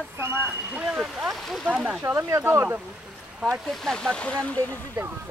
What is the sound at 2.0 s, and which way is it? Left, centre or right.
Speech, right.